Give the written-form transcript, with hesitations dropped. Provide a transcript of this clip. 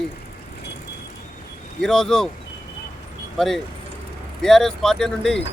ఈరోజు మరి BRS party నుండి.